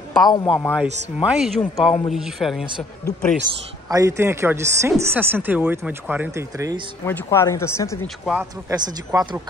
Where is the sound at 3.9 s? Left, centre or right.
Centre.